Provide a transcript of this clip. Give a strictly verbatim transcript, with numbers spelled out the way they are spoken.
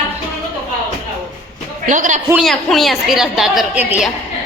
નકરા ખૂણિયા ખૂણિયા કર્યા દાદર એ ગયા.